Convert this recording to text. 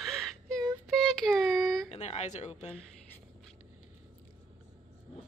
They're bigger. And their eyes are open.